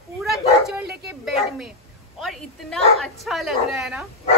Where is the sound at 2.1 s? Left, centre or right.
Centre.